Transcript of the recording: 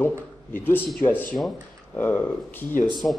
Donc les deux situations qui sont